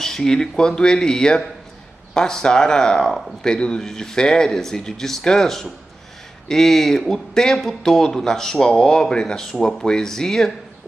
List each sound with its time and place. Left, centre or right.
0.0 s a man's voice: centre